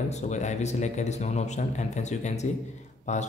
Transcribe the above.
So guys, I will select this none option, and friends, you can see password.